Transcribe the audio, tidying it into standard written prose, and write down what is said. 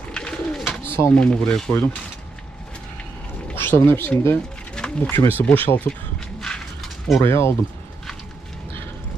Salmamı buraya koydum. Kuşların hepsini de bu kümesi boşaltıp oraya aldım.